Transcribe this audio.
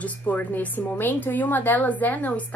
Dispor nesse momento, e uma delas é não estar.